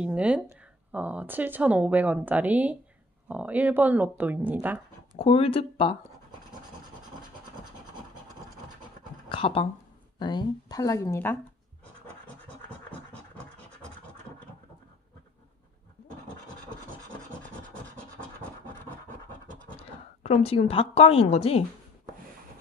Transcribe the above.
있는 7,500원짜리 1번 로또입니다. 골드바 가방. 네, 탈락입니다. 그럼 지금 다 꽝인 거지?